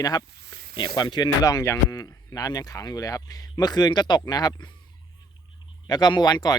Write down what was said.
นะครับเนี่ยความชื้นในร่องยังน้ำยังขังอยู่เลยครับ เมื่อคืนก็ตกนะครับ แล้วก็เมื่อวันก่อน